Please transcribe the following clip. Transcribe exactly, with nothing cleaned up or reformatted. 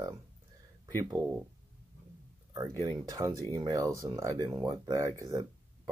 Um, people are getting tons of emails, and I didn't want that because that.